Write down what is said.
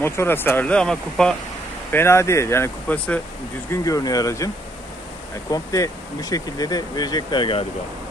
Motor hasarlı ama kupa fena değil. Yani kupası düzgün görünüyor aracın. Yani komple bu şekilde de verecekler galiba.